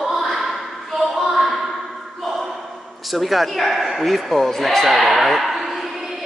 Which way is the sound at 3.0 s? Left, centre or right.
Centre.